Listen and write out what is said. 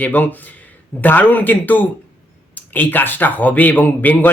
এবং দারুণ কিন্তু এই কাজটা হবে। এবং বেঙ্গল।